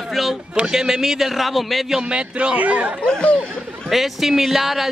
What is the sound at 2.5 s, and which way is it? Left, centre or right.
Speech, right.